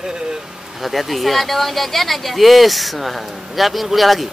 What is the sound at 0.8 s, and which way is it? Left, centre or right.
Speech, centre.